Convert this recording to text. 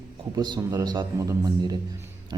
खूपच सुंदर असं आतमधून मंदिर आहे.